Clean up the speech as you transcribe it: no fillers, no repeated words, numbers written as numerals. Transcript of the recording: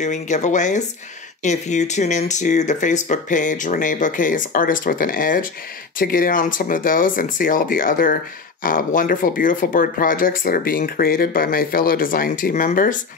Doing giveaways. If you tune into the Facebook page, Renee Bouquet's Artist with an Edge, to get in on some of those and see all the other wonderful, beautiful board projects that are being created by my fellow design team members.